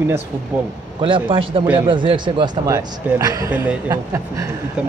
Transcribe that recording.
Conhece futebol. Qual é a parte da mulher brasileira que você gosta mais? Pelé, eu, futebol.